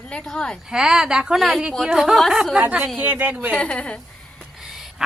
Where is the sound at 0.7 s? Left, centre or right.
Centre.